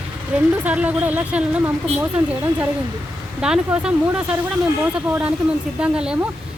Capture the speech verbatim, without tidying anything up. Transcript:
రెండు సార్లు కూడా ఎలక్షన్లలో మాకు మోసం చేయడం జరిగింది. దానికోసం మూడోసారి కూడా మేము మోసపోవడానికి మేము సిద్ధంగా లేము.